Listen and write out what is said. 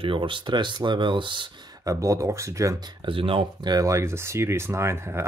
Your stress levels, blood oxygen. As you know, like the Series 9.